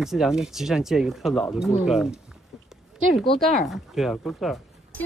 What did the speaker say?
你记得那集上借一个特老的锅盖。这是锅盖啊。对啊，锅盖。